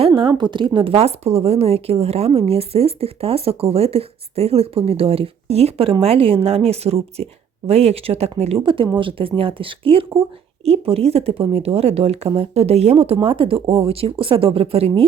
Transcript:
Нам потрібно 2,5 кг м'ясистих та соковитих стиглих помідорів. Їх перемелюю на м'ясорубці. Ви, якщо так не любите, можете зняти шкірку і порізати помідори дольками. Додаємо томати до овочів, усе добре перемішуємо.